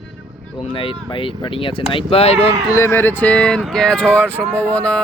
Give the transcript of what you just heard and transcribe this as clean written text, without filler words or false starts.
এবং নাইট ভাই ব্যাটিং আছে নাইট ভাই, এবং তুলে মেরেছেন, ক্যাচ হওয়ার সম্ভাবনা।